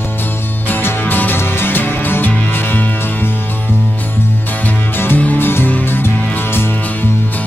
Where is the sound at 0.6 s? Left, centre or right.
Left.